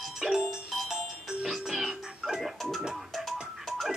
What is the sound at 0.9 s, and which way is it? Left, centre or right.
Music, centre.